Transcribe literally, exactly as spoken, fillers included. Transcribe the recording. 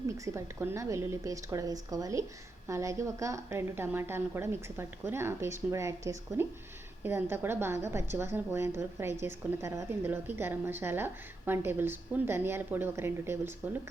Mixie పట్టుకున్న వెల్లుల్లి paste కూడా వేసుకోవాలి. అలాగే ఒక రెండు టమాటాలను కూడా మిక్సీ పట్టుకొని ఆ పేస్ట్ని కూడా యాడ్ చేసుకొని ఇదంతా కూడా బాగా పచ్చివాసన పోయేంత వరకు ఫ్రై చేసుకున్న తర్వాత ఇందులోకి garam masala one table spoon, ధనియాల పొడి ఒక రెండు టేబుల్ స్పూన్లు.